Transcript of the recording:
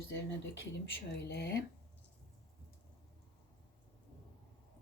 Üzerine dökelim şöyle.